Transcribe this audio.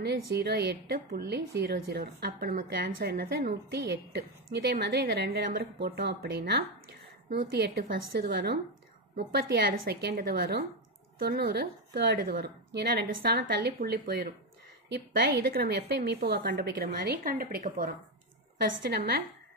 108.00 வரும். அப்போ நமக்கு ஆன்சர் என்னது? 108. இதே மாதிரி இந்த ரெண்டு நம்பருக்கு போட்டோம் அப்படின்னா 108 ஃபஸ்ட் இது வரும், 36 செகண்ட் இது வரும், 90 தேர்ட் இது வரும். ஏன்னா ரெண்டு ஸ்தானம் தள்ளி புள்ளி போயிடும். இப்போ இதுக்கு நம்ம எப்பயும் மீப்போவா கண்டுபிடிக்கிற மாதிரி கண்டுபிடிக்க போகிறோம். ஃபஸ்ட்டு நம்ம